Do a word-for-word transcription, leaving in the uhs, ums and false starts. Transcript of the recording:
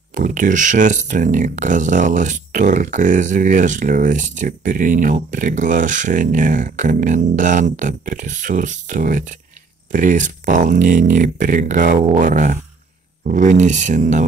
Путешественник, казалось, только из вежливости принял приглашение коменданта присутствовать при исполнении приговора, вынесенного.